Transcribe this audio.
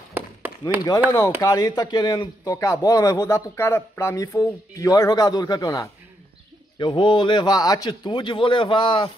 Não engana não, o carinha tá querendo tocar a bola, mas vou dar pro cara, pra mim foi o pior jogador do campeonato. Eu vou levar atitude e vou levar.